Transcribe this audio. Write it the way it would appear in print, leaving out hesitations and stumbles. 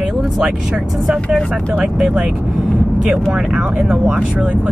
Jalen's like shirts and stuff there, because I feel like they like get worn out in the wash really quick.